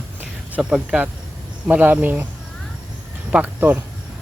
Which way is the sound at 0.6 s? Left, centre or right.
Centre.